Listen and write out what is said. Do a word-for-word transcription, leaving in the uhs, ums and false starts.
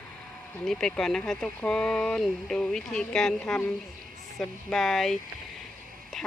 วันนี้ไปก่อนนะคะทุกคนดูวิธีการทำสบาย